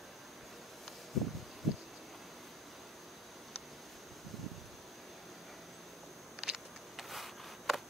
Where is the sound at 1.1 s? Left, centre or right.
Centre.